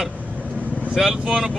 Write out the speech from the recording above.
Cell phone.